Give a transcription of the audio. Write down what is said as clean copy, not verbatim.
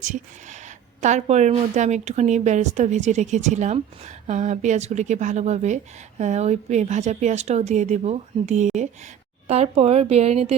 তারপরের মধ্যে আমি একটুখানি বেরেস্তা ভেজে রেখেছিলাম পেঁয়াজগুলিকে ভালোভাবে, ওই ভাজা পেঁয়াজটাও দিয়ে দেব। দিয়ে তারপর বিরিয়ানিতে।